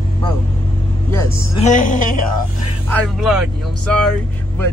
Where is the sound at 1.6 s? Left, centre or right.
Left.